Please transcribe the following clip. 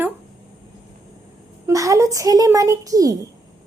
ভালো ছেলে মানে কি?